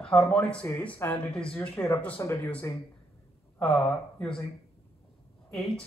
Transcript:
Harmonic series, and it is usually represented using H.